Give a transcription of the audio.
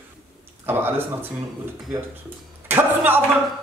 Aber alles nach 10 Minuten wird gewertet. Kannst du mal aufhören?